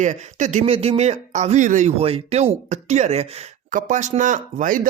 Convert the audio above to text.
તે ધીમે ધીમે આવી રહી હોય તેવું અત્યારે કપાસના વાયદા.